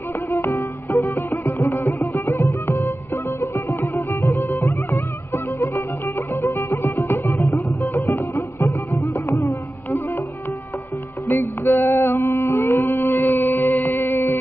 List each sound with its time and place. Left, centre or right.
0.4 s music: left
11.2 s music: left